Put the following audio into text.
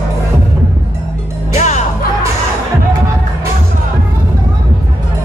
Ya.